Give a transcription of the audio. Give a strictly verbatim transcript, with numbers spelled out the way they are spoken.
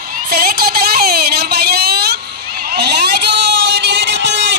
Selekor terakhir nampaknya. Laju di hadapan.